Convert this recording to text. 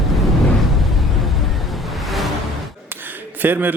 Fermer.